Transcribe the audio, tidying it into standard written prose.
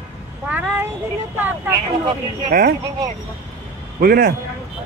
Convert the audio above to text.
ভাড়া হয়ে গেলে তো আপনার। হ্যাঁ, বুঝি না।